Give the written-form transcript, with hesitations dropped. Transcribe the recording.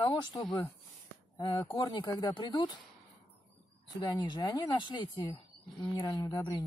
Того, чтобы корни, когда придут сюда ниже, они нашли эти минеральные удобрения.